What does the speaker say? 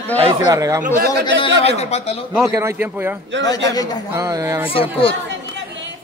Ahí sí la regamos. No, que no hay tiempo ya. No, ya no hay tiempo.